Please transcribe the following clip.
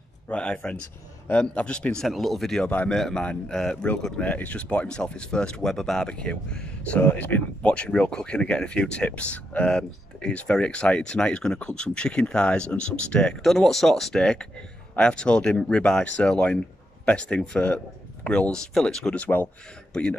Right, hi friends. I've just been sent a little video by a mate of mine, real good mate. He's just bought himself his first Weber barbecue. So he's been watching Real Cooking and getting a few tips. He's very excited. Tonight he's going to cook some chicken thighs and some steak. Don't know what sort of steak. I have told him ribeye, sirloin, best thing for grills. Fillet's good as well. But you know,